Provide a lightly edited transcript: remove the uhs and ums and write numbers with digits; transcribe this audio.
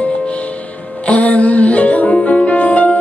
And lonely.